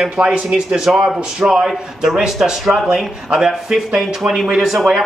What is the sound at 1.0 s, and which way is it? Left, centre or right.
Speech, centre.